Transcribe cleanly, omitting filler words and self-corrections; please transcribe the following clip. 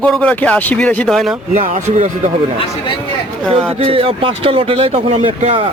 গরুগুলো কি 80-82 হয় না? না, 80-82 হবে না। কেউ যদি পাঁচটা লটে নেয় তখন আমি একটা।